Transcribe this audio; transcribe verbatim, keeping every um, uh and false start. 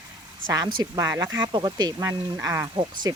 สามสิบ บาท ราคาปกติมันอ่าหกสิบ